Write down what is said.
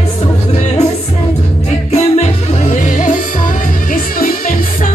Se ofrece, que me cuesta, que estoy pensando.